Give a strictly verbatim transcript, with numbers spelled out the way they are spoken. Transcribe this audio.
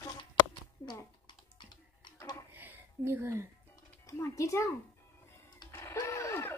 That. Nigga. Come on, get down. Ah.